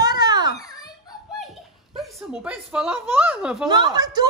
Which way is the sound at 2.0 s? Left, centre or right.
Centre.